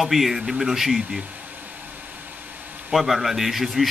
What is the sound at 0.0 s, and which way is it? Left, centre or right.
Speech, centre.